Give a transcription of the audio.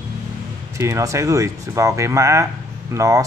Thì nó sẽ gửi vào cái mã nó.